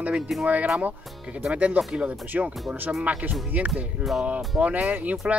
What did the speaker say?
De 29 gramos, que te meten 2 kilos de presión, que con eso es más que suficiente. Lo pones, infla.